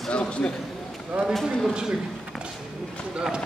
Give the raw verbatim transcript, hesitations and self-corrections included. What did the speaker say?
За гуч нэг. За нэг нь гуч нэг. За.